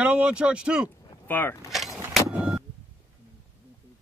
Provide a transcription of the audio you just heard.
On one charge two. Fire.